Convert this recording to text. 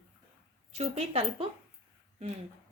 చూపి తలుపు.